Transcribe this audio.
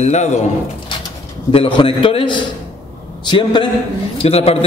Lado de los conectores, siempre, y otra parte.